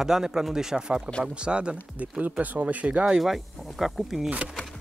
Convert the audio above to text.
Né, para não deixar a fábrica bagunçada, né? Depois o pessoal vai chegar e vai colocar a culpa em mim.